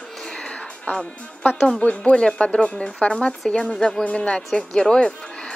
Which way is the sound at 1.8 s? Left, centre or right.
Left.